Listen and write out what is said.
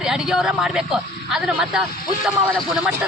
ಅಡುಗೆಯವರ ಮಾಡಬೇಕು. ಅದನ್ನ ಮತ್ತು ಉತ್ತಮವಾದ ಗುಣಮಟ್ಟದ.